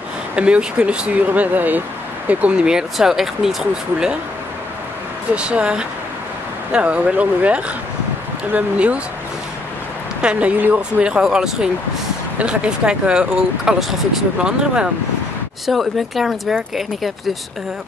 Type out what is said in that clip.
Een mailtje kunnen sturen met hey, ik kom niet meer. Dat zou echt niet goed voelen. Dus nou, ik ben onderweg. Ik ben benieuwd. En jullie horen vanmiddag hoe alles ging. En dan ga ik even kijken hoe ik alles ga fixen met mijn andere baan. Zo, ik ben klaar met werken en ik heb dus